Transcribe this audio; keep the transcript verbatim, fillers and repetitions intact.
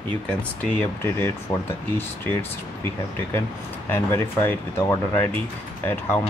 You can stay updated for the each trades we have taken and verify it with the order I D at how.